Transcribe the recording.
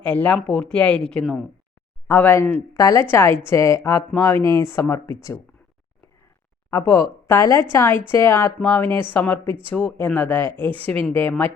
എല്ലാം പൂർത്തിയായിരിക്കുന്നു. അവൻ തല ചായ്ച്ച് ആത്മാവിനെ സമർപ്പിച്ചു. അപ്പോൾ തല ചായ്ച്ച് ആത്മാവിനെ സമർപ്പിച്ചു എന്നത് യേശുവിന്റെ